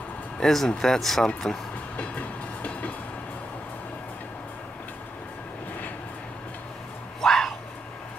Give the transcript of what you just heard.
Isn't that something? Wow.